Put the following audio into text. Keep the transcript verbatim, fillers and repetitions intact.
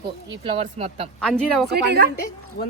ఈ ఫ్లవర్స్ మొత్తం. అంజీరా ఒక పండు తింటే.